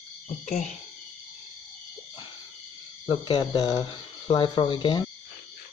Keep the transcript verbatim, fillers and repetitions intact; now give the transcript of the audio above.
Okay, look at the fly frog again.